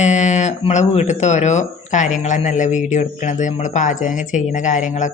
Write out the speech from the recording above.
നമ്മളെ വീട്ടിലത്തെ ഓരോ കാര്യങ്ങൾ തന്നെയല്ലേ വീഡിയോ എടുക്കണത്, നമ്മൾ പാചകം ചെയ്യുന്ന കാര്യങ്ങളൊക്കെ.